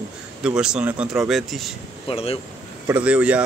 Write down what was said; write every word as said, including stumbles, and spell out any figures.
do Barcelona contra o Betis. Perdeu. Perdeu já.